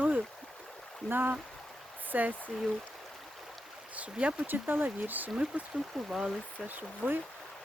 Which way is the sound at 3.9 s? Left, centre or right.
Right.